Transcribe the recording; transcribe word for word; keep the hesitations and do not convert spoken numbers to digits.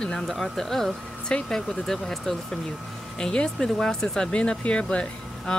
And I'm the author of Take Back What the Devil Has Stolen From You. And yeah, it's been a while since I've been up here, but um,